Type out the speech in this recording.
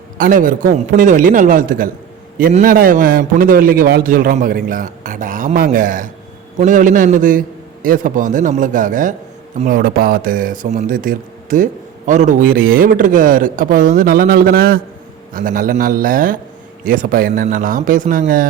அனைவருக்கும் புனித வெள்ளி நல்வாழ்த்துக்கள். என்னடா இவன் புனித வெள்ளிக்கு வாழ்த்து சொல்கிறான் பார்க்குறீங்களா? அட ஆமாங்க, புனித வெள்ளினா என்னது? ஏசப்பா வந்து நம்மளுக்காக நம்மளோட பாவத்தை சுமந்து தீர்த்து அவரோட உயிரையே விட்டுருக்காரு. அப்போ அது வந்து நல்ல நாள் தானே? அந்த நல்ல நாளில் ஏசப்பா என்னென்னலாம் பேசுனாங்க?